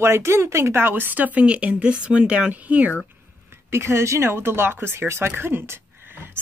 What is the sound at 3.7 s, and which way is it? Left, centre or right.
Speech, right.